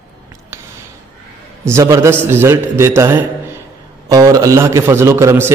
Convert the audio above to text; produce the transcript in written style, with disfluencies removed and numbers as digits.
ज़बरदस्त रिज़ल्ट देता है और अल्लाह के फ़ज़ल करम से।